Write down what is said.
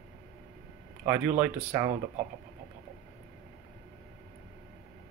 I do like the sound of pop, pop, pop, pop, pop, pop.